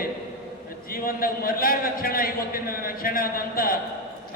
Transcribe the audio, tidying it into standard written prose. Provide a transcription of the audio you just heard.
ಜೀವನದಾಗ ಮರ್ಲಾರದ ಕ್ಷಣ ಇವತ್ತಿನ ಕ್ಷಣ ಅದಂತ.